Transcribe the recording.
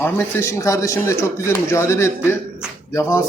Ahmet Seçkin kardeşim de çok güzel mücadele etti. Defans.